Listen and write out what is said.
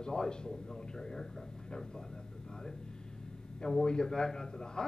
Was always full of military aircraft. I never thought nothing about it. And when we get back onto the